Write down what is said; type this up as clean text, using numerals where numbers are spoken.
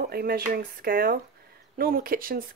A measuring scale, normal kitchen scale.